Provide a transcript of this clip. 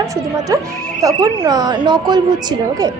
শুধুমাত্র তখন নকল ভূত ছিল, ওকে।